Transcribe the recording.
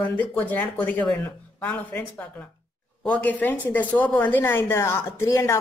வந்து கொஞ்ச நேரம் கொதிக்க விடணும். வாங்க ஃப்ரெண்ட்ஸ் பார்க்கலாம். ஓகே ஃப்ரெண்ட்ஸ், இந்த சோப்பை வந்து நான் இந்த 3.5.